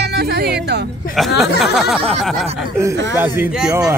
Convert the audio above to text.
La sintió.